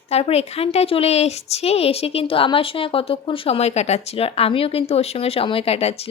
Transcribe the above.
তারপর এখানটায় চলে এসছে, এসে কিন্তু আমার সঙ্গে কতক্ষণ সময় কাটাচ্ছিল, আর আমিও কিন্তু ওর সঙ্গে সময় কাটাচ্ছিলাম।